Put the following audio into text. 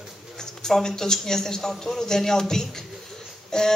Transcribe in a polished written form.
Que provavelmente todos conhecem esta autora, o Daniel Pink.